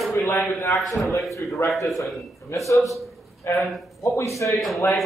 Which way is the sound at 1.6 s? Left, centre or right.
Left.